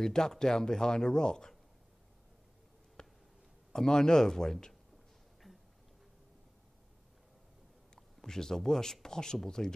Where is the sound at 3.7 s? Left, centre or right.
Centre.